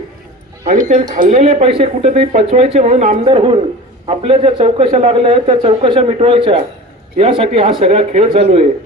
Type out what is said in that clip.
आणि ते खाल्लेले पैसे कुठेतरी पचवायचे म्हणून आमदार होऊन आपल्या ज्या चौकशा लागल्या आहेत त्या चौकशा मिटवायच्या, यासाठी हा सगळा खेळ चालू आहे.